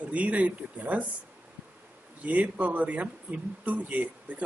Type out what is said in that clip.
Rewrite it as a power n into a, because